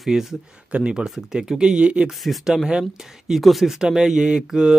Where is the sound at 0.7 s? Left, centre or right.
Right.